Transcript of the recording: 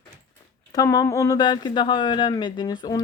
Tamam, onu belki daha öğrenmediniz. Onu